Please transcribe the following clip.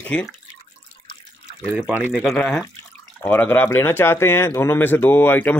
देखिए, ये देखिए पानी निकल रहा है। और अगर आप लेना चाहते हैं, दोनों में से दो आइटम।